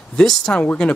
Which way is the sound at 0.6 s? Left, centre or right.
Centre.